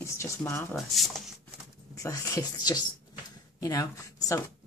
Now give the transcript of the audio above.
It's just marvellous. It's like, it's just, you know, so.